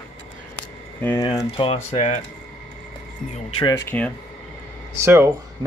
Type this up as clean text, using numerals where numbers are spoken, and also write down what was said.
And toss that in the old trash can. So